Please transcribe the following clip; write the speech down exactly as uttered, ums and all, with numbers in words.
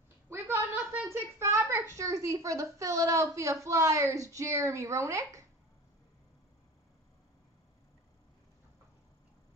We've got an authentic fabric jersey for the Philadelphia Flyers, Jeremy Roenick.